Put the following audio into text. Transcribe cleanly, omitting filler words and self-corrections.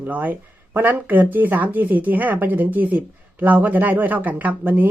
100 เพราะนั้นเกิด G3 G4 G5 ไปจนถึง G10 เราก็จะได้ด้วยเท่ากันครับวันนี้